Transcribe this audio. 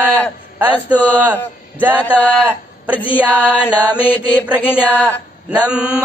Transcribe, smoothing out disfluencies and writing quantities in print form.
अस्तु। जत प्रज्ञानमिति प्रज्ञानम्।